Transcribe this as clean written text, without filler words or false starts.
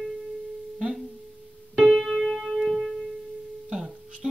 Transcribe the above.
Так, что